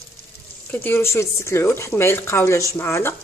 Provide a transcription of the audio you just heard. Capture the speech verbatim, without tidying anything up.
كنديروا شوية زيت العود، واحد معلقه ولا جوج معالق.